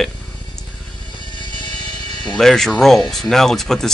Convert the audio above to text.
Well, there's your roll. So now let's put this